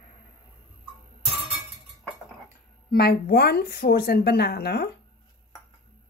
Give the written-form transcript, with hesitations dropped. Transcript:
My 1 frozen banana.